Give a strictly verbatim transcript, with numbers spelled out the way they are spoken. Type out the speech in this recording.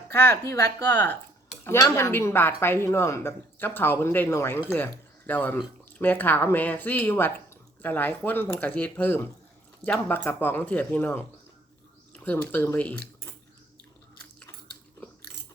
ข้าวที่วัดก็เอามา ย่ามเพิ่นบินบาทไปพี่น้องแบบกับเขาวเพิ่นได้หน่อยจังซี่แล้วแม่ขาวแม่ซี่อยู่วัดก็หลายคนเพิ่นก็สิเฮ็ดเพิ่ม ย่ำบักกระป๋องเถื่อพี่น้อง เพิ่มเติมไปอีก